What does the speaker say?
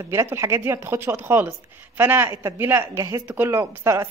التتبيلات والحاجات دي ما بتاخدش وقت خالص. فأنا التتبيله جهزت كله.